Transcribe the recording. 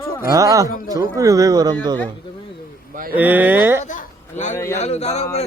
હા, છોકરીઓ ભેગો રમતો હતો એ.